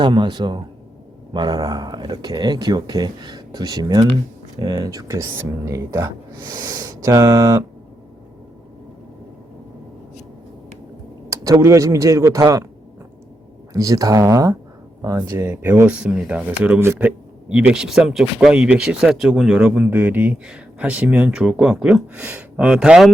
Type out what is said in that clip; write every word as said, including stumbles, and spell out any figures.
삼아서 말하라. 이렇게 기억해 두시면 예, 좋겠습니다. 자, 자, 우리가 지금 이제 이거 다 이제 다 어, 이제 배웠습니다. 그래서 여러분들 이백십삼 쪽과 이백십사 쪽은 여러분들이 하시면 좋을 것 같고요. 어, 다음.